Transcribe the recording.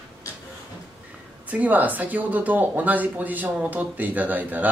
次は先ほどと同じポジションを取っていただいたら、